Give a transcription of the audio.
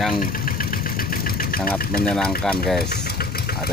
Yang sangat menyenangkan guys. Ada.